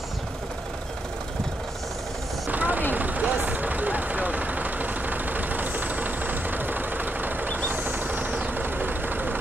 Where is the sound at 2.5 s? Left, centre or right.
Right.